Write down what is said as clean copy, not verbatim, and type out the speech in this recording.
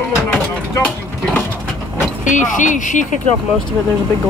No, no, don't you kick off. She kicked off most of it. There's a big.